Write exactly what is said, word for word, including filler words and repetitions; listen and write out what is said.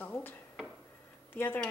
Salt. The other